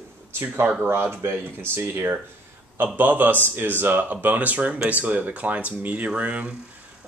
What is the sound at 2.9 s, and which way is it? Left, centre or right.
Speech, right.